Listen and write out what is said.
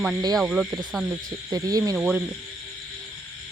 மண்டையே அவ்வளோ பெருசாக இருந்துச்சு. பெரிய மீன் ஒரு.